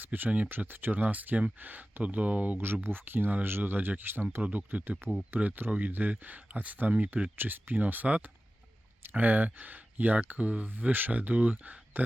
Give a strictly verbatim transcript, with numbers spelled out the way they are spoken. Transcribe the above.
Zabezpieczenie przed wciornastkiem, to do grzybówki należy dodać jakieś tam produkty typu prytroidy, acetamipryd czy spinosad. Jak wyszedł